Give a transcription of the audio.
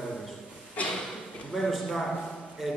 Επομένως, να.